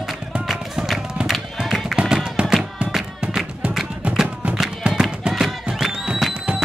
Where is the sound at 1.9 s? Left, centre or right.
Centre.